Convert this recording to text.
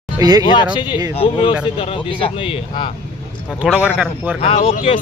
हे धरा, हे खूप व्यवस्थित धरा, दिसत नाहीये. हा. थोडं वर करा, वर करा. हा, ओके.